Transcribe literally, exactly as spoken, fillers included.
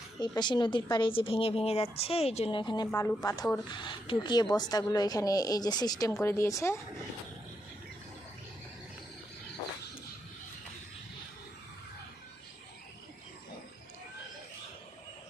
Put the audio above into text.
এই পাশে নদীর পাড়ে যে ভেঙে ভেঙে যাচ্ছে, এই জন্য এখানে বালু পাথর ঢুকিয়ে বস্তাগুলো এখানে এই যে সিস্টেম করে দিয়েছে।